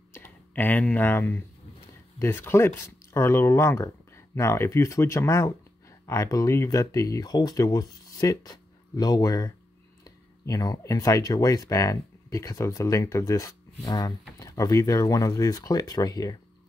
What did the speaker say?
And these clips are a little longer. Now, if you switch them out, I believe that the holster will sit lower, you know, inside your waistband because of the length of this, of either one of these clips right here.